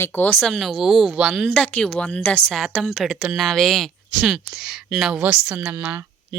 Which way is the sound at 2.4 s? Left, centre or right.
Centre.